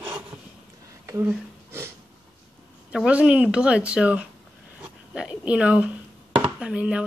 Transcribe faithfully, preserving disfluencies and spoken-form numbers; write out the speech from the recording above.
There wasn't any blood, so, you know, I mean, that was.